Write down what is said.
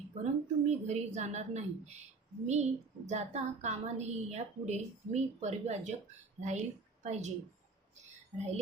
परंतु मी घरी जाणार नाही. मी जाता कामा नये. यापुढे मी परिव्राजक राहिले पाहिजे.